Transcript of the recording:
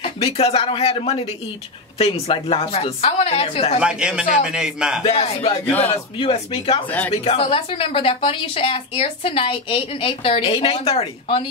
Because I don't have the money to eat things like lobsters. Right. I want to ask you a question. Like Eminem and 8 Mile. That's right. You better speak on it. Speak on it. So let's remember that Funny You Should Ask airs tonight, 8 and 8:30. 8 and 8:30. On the